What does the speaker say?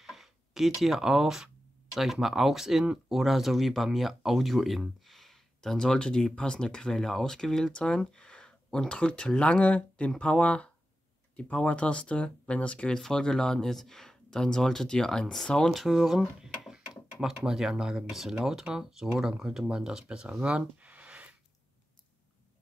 Geht ihr auf, sag ich mal, AUX-In oder so wie bei mir Audio-In. Dann sollte die passende Quelle ausgewählt sein und drückt lange die Power-Taste, wenn das Gerät vollgeladen ist, dann solltet ihr einen Sound hören. Macht mal die Anlage ein bisschen lauter, so, dann könnte man das besser hören.